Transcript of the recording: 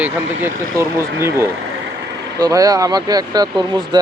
এখান থেকে একটি তরমুজ নিব। তো ভাইয়া আমাকে একটা তরমুজ।